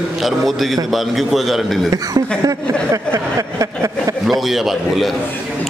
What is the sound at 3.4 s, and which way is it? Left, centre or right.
Speech, right.